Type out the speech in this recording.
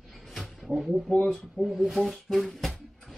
Og rugbrød, skal bruge rugbrød selvfølgelig.